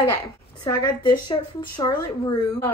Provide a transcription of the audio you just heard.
Okay, so I got this shirt from Charlotte Russe.